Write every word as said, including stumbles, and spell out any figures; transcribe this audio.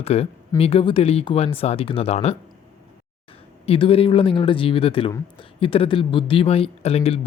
മികവ് തെളിയിക്കുവാൻ സാധിക്കുന്നതാണ്. ഇതുവരെയുള്ള നിങ്ങളുടെ ജീവിതത്തിലും ഇത്തരത്തിൽ ബുദ്ധിയുമായി അല്ലെങ്കിൽ.